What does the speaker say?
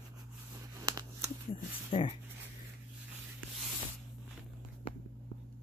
There.